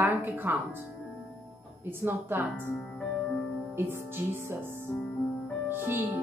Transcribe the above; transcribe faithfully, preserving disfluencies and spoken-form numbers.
Bank account. It's not that. It's Jesus. He.